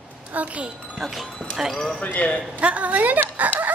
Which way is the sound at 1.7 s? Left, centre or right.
Centre.